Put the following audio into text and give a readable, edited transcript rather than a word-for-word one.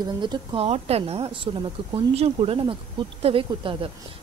இது வந்துட்டு cotton. So நமக்கு கொஞ்சம் கூட நமக்கு குத்தவே குத்தாது.